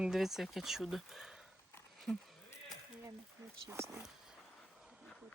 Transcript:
Дивіться, яке чудо. Я не чисто.